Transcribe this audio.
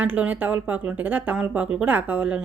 దాంట్లోనే తమలపాకులు ఉంటాయి కదా, ఆ తమలపాకులు కూడా ఆ కవర్లోనే.